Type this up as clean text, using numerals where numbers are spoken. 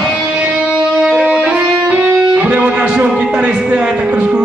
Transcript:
Bude od našeho kytaristy a je tak trošku.